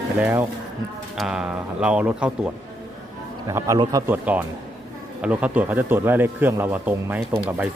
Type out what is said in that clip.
แล้ว เราเอารถเข้าตรวจ นะครับเอารถเข้าตรวจก่อน เอารถเข้าตรวจเขาจะตรวจว่าเลขเครื่องเราว่าตรงไหมตรงกับใบ